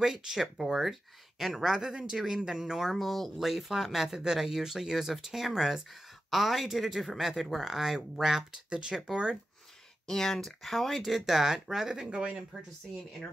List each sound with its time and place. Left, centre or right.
0.0 s speech: centre
10.0 s speech: centre
12.1 s speech: right